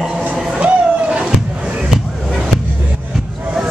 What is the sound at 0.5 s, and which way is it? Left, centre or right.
Vehicle, right.